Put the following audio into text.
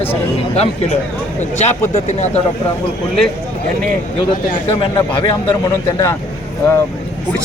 सगळ्यांनी काम केलं. पण ज्या पद्धतीने आता डॉक्टर अमोल कोल्हे यांनी देवदत्त निकम यांना भावी आमदार म्हणून त्यांना पुढच्या.